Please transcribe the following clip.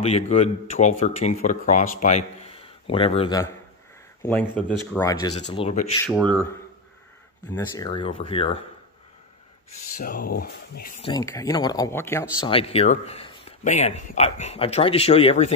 A good 12, 13 foot across by whatever the length of this garage is. It's a little bit shorter than this area over here. So let me think. You know what? I'll walk you outside here. Man, I've tried to show you everything.